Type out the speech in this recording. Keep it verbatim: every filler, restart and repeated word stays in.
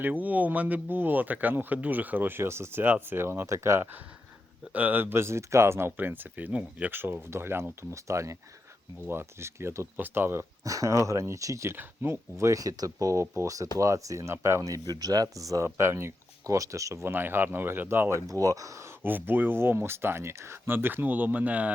О, у мене була така, ну, ха- дуже хороші асоціації, вона така е, безвідказна, в принципі. Ну, якщо в доглянутому стані була трішки. Я тут поставив ограничитель. Ну, вихід по, по ситуації на певний бюджет, за певні кошти, щоб вона і гарно виглядала, і була в бойовому стані. Надихнуло мене.